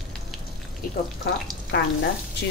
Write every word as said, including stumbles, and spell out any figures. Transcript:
एक अख्खा कांदा.